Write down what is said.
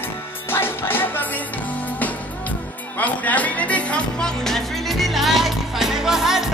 What if I ever been? What would I really become? What would I really be like if I never had?